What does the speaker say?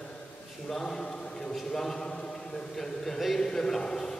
Solange, aqueu Solange, que rei que blanche.